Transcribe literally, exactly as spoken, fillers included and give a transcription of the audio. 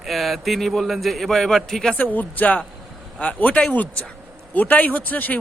তিনি বললেন যে এবার এবার ঠিক আছে, উজ্জা, ওটাই উজ্জা, ওটাই হচ্ছে সেই।